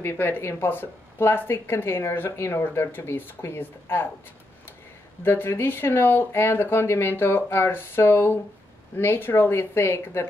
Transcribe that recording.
Be put in plastic containers in order to be squeezed out. The traditional and the condimento are so naturally thick that